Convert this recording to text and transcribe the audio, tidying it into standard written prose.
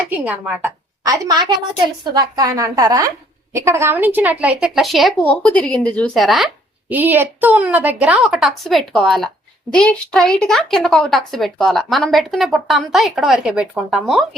Marking అనమాట. అది మాకెలా తెలుస్తుంది అక్క అని అంటారా? ఇక్కడ గమనించినట్లయితే ఇట్లా షేప్ వంపు తిరిగింది చూసారా? ఈ ఎత్తు ఉన్న దగ్గర ఒక టక్స్ పెట్టుకోవాలా, దీనికి స్ట్రైట్ గా కిందకు ఒక టక్స్ పెట్టుకోవాలా. మనం పెట్టుకునే బుట్ట అంతా ఇక్కడ వరకే పెట్టుకుంటాము.